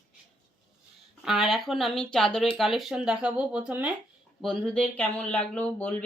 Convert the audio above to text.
আর এখন আমি চাদরের কালেকশন দেখাবো। প্রথমে বন্ধুদের কেমন লাগলো বলবে।